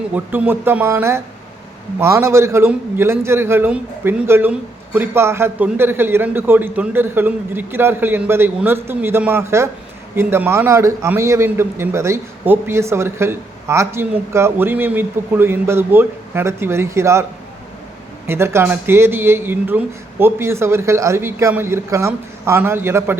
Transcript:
ஒட்டுமொத்தமான மாணவர்களும் இளைஞர்களும் பெண்களும் குறிப்பாக தொண்டர்கள் 2 கோடி தொண்டர்களும் இருக்கிறார்கள் என்பதை உணர்த்தும் விதமாக இந்த மாநாடு அமைய வேண்டும் என்பதை ஓபிஎஸ் அவர்கள் அதிமுக உரிமை மீட்பு குழு என்பது போல் நடத்தி வருகிறார். இதற்கான தேதியை இன்றும் ஓபிஎஸ் அவர்கள் அறிவிக்காமல் இருக்கலாம். ஆனால் எடப்பாடி.